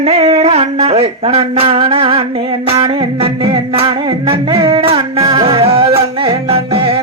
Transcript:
நன்னே நானே நன்னே நானே நன்னே நானா. நன்னே நன்னே.